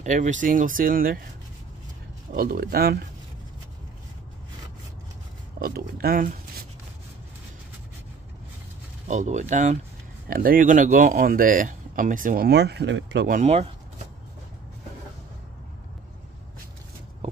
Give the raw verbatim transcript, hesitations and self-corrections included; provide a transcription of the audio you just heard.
Every single cylinder, all the way down, all the way down, all the way down. And then you're gonna go on the, I'm missing one more, let me plug one more.